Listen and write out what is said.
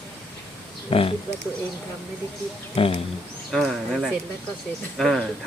คิดว่าตัวเองทำไม่ได้คิด นั่นแหละ เสร็จแล้วก็เสร็จ เออ